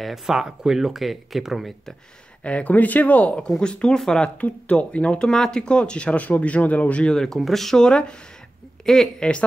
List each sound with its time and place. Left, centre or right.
0.0 s speech: centre
2.4 s speech: left
2.7 s speech: left
3.4 s speech: centre
4.4 s speech: left
5.3 s speech: centre
6.1 s speech: left
7.3 s speech: centre
7.8 s speech: left